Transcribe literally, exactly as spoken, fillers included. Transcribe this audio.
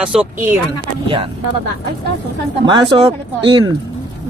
Masuk in. Yan. Bababa. Ay, ah, so saan ka Masuk in.